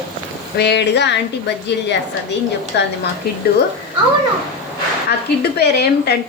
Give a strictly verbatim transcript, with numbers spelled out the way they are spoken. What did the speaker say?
వేడిగా ఆంటీ బజ్జీలు చేస్తుంది అని చెప్తాంది మా కిడ్డు. అవును. ఆ కిడ్డు పేరు ఏమిటంటే.